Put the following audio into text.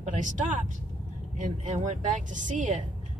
But I stopped and went back to see it.